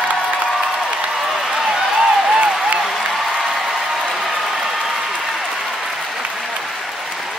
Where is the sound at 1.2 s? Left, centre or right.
Centre.